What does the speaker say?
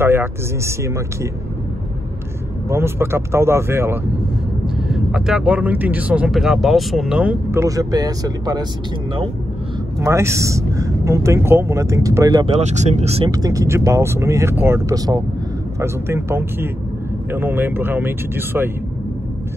Caiaques em cima aqui. Vamos para a capital da vela. Até agora eu não entendi se nós vamos pegar a balsa ou não. Pelo GPS ali parece que não, mas não tem como, né? Tem que ir para Ilhabela, acho que sempre tem que ir de balsa. Não me recordo, pessoal. Faz um tempão que eu não lembro realmente disso aí.